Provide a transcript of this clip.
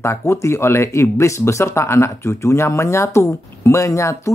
Ditakuti oleh iblis beserta anak cucunya menyatu. Menyatu.